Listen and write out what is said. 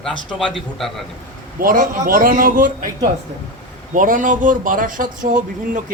রাষ্ট্রবাদী ভোটাররা নেবে। বরানগর, একটু আসতে, বরানগর, বারাসাত সহ বিভিন্ন।